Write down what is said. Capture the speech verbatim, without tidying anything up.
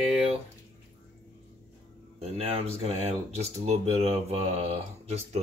And now I'm just gonna add just a little bit of uh, just the